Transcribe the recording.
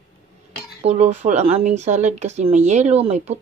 Colorful ang aming salad kasi may yellow, may puti.